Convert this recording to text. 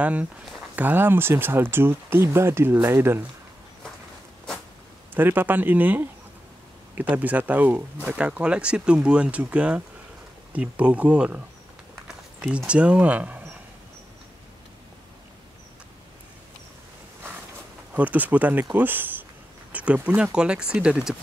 Kala musim salju tiba di Leiden. Dari papan ini kita bisa tahu mereka koleksi tumbuhan juga di Bogor, di Jawa. Hortus Botanicus juga punya koleksi dari Jepang.